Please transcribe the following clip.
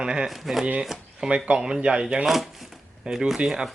นะฮะ ในนี้ทำไมกล่องมันใหญ่จังเนาะ ไหนดูซิอ่ะ